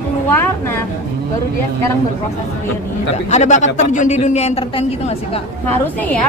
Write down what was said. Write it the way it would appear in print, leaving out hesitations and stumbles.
Keluar, nah baru dia sekarang berproses sendiri. Tapi ada bakat terjun di dunia entertain gitu nggak sih, Kak? Harusnya ya.